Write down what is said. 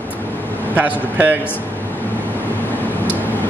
Passenger pegs.